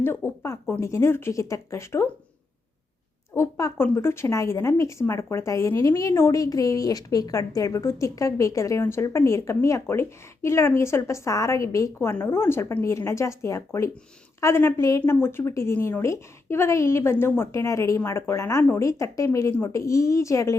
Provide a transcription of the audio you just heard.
ಒಂದು ಉಪ್ಪು ಹಾಕ್ಕೊಂಡಿದ್ದೀನಿ ರುಚಿಗೆ ತಕ್ಕಷ್ಟು. ಉಪ್ಪು ಹಾಕ್ಕೊಂಡ್ಬಿಟ್ಟು ಚೆನ್ನಾಗಿ ಇದನ್ನು ಮಿಕ್ಸ್ ಮಾಡ್ಕೊಳ್ತಾ ಇದ್ದೀನಿ. ನಿಮಗೆ ನೋಡಿ ಗ್ರೇವಿ ಎಷ್ಟು ಬೇಕು ಅಂತ ಹೇಳ್ಬಿಟ್ಟು ತಿಕ್ಕಾಗಿ ಬೇಕಾದರೆ ಒಂದು ಸ್ವಲ್ಪ ನೀರು ಕಮ್ಮಿ ಹಾಕ್ಕೊಳ್ಳಿ, ಇಲ್ಲ ನಮಗೆ ಸ್ವಲ್ಪ ಸಾರಾಗಿ ಬೇಕು ಅನ್ನೋರು ಒಂದು ಸ್ವಲ್ಪ ನೀರನ್ನು ಜಾಸ್ತಿ ಹಾಕ್ಕೊಳ್ಳಿ. ಅದನ್ನು ಪ್ಲೇಟ್ನ ಮುಚ್ಚಿಬಿಟ್ಟಿದ್ದೀನಿ ನೋಡಿ. ಇವಾಗ ಇಲ್ಲಿ ಬಂದು ಮೊಟ್ಟೆನ ರೆಡಿ ಮಾಡ್ಕೊಳ್ಳೋಣ. ನೋಡಿ, ತಟ್ಟೆ ಮೇಲಿನ ಮೊಟ್ಟೆ ಈಸಿಯಾಗಲೇ.